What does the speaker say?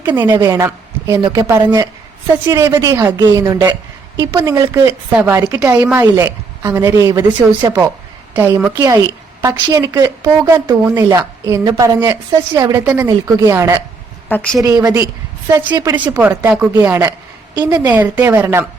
നിന്നെ വേണം എന്നൊക്കെ പറഞ്ഞ് സച്ചി രേവതിയെ ഹഗ് ചെയ്യുന്നുണ്ട്. ഇപ്പൊ നിങ്ങൾക്ക് സവാരിക്ക് ടൈമായില്ലേ? അങ്ങനെ രേവതി ചോദിച്ചപ്പോ ടൈമൊക്കെയായി, പക്ഷെ എനിക്ക് പോകാൻ തോന്നില്ല എന്ന് പറഞ്ഞ് സച്ചി അവിടെ തന്നെ നിൽക്കുകയാണ്. പക്ഷെ രേവതി സച്ചിയെ പിടിച്ച് പുറത്താക്കുകയാണ്. ഇന്ന് നേരത്തെ വരണം.